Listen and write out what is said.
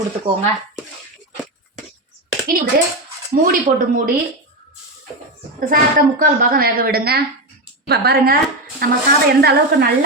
கொடுத்துக்கோங்க. இனி வந்து மூடி போட்டு மூடி சாதத்தை முக்கால் பாகம் வேக விடுங்க. இப்போ பாருங்க, நம்ம சாதம் எந்த அளவுக்கு நல்லா